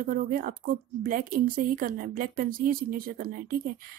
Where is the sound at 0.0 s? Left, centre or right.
Right.